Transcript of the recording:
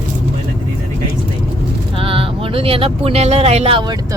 मुंबईला ग्रीनरी काहीच नाही. हा, म्हणून यांना पुण्याला राहायला आवडतं.